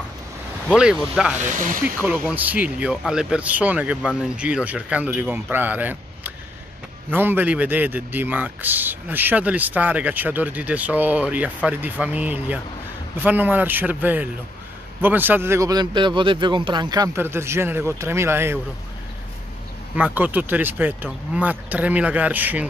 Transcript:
Volevo dare un piccolo consiglio alle persone che vanno in giro cercando di comprare. Non ve li vedete D-Max, lasciateli stare, cacciatori di tesori, affari di famiglia, vi fanno male al cervello. Voi pensate che potete comprare un camper del genere con 3.000 euro? Ma con tutto il rispetto, ma 3.000 carci in